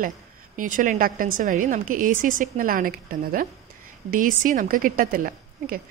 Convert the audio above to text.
അല്ലേ? Mutual inductance വഴി നമുക്ക് AC സിഗ്നലാണ് കിട്ടുന്നത്, DC നമുക്ക് കിട്ടത്തില്ല. ഓക്കെ.